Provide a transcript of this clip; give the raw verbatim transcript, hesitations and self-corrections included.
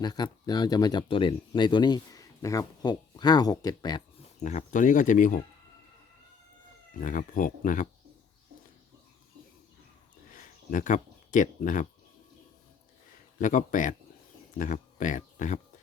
นะครับเราจะมาจับตัวเด่นในตัวนี้นะครับหก ห้า หก เจ็ด แปดนะครับ ตัวนี้ก็จะมีหก นะครับหกนะครับ นะครับเจ็ดนะครับ แล้วก็แปด นะครับแปดนะครับ